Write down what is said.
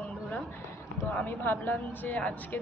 বন্ধুরা, তো আমি ভাবলাম যে আজকে।